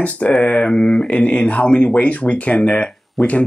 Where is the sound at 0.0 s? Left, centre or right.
Left.